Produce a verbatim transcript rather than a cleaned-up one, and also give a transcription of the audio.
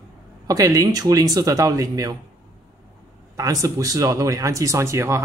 OK，零除零是得到零没有？答案是不是哦？如果你按计算机的话。